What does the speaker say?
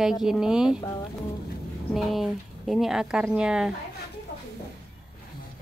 Kayak gini. Nih, ini akarnya.